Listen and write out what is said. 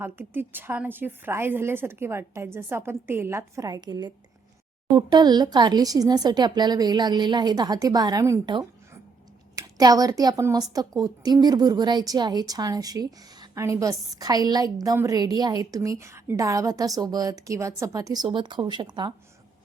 किती छान अशी फ्राय झाल्यासारखी वाटत आहेत, जसं आपण तेलात फ्राय केलेत. टोटल कारली शिजण्यासाठी आपल्याला वेळ लागलेला आहे 10 ते 12 मिनटं. त्यावरती आपण मस्त कोथिंबीर भुरभुरायची आहे छान अशी आणि बस, खायला एकदम रेडी आहे. तुम्ही डाळ भातासोबत किंवा चपातीसोबत खाऊ शकता.